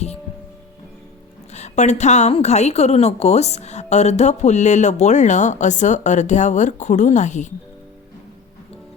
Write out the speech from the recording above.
पण थांब, घाई करू नकोस. अर्धं फुललेलं बोलणं असं अर्ध्यावर खुडू नाही.